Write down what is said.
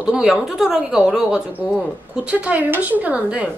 너무 양 조절하기가 어려워가지고 고체 타입이 훨씬 편한데.